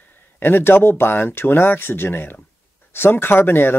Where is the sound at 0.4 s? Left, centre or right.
Left.